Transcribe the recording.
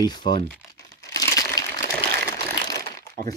Fun.